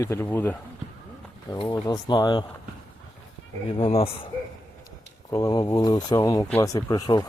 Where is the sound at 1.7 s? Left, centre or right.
Centre.